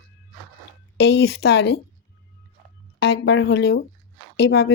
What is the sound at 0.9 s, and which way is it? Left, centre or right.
Speech, left.